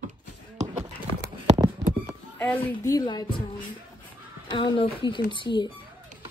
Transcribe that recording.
LED lights on. I don't know if you can see it.